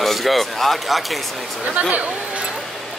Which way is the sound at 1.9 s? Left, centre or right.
Right.